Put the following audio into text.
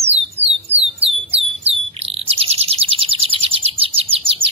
(no speech)